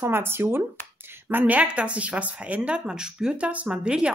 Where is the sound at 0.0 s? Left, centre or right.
Right.